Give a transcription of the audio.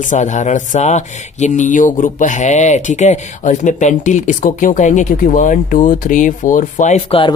साधारण सा ये नियो ग्रुप है, ठीक है। और इसमें पेंटिल इसको क्यों कहेंगे, क्योंकि 1 2 3 4 5 कार्बन।